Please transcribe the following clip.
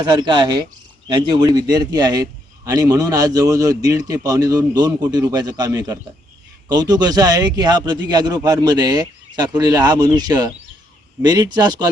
सारखं आहे. यांचे वडील विद्यार्थी आहेत आणि म्हणून आज जवळजवळ 1.5 ते 1.75, 2 कोटी रुपयाचं काम हे करतात. कौतुक असं आहे की हा प्रतीक ॲग्रो फार्ममध्ये साखरोलीला हा मनुष्य मेरिटचा स्कॉलर.